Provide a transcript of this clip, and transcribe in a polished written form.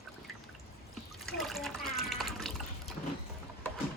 ถูกตัวตาย